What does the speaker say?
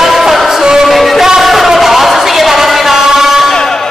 선수 매트 앞으로 나와주시기 바랍니다.